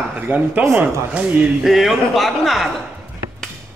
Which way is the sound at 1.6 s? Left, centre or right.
Centre.